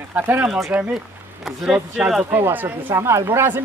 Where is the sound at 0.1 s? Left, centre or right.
Right.